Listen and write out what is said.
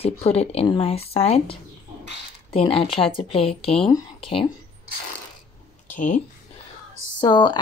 Put it in my side, then I try to play again. Okay, so.